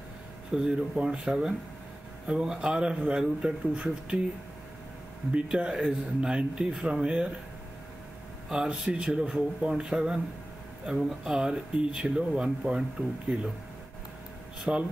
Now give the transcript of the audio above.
So 0.7 এবং RF ভ্যালুটা 250, beta is 90 from here, RC ছিল 4.7 এবং RE ছিল 1.2 kilo. Solve.